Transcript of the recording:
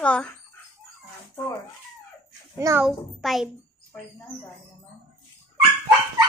Ko. 4. No, 5. 5 na, ang dami naman.